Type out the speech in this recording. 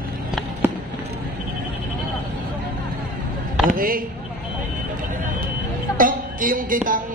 Okay. Oh, kiyong kitang.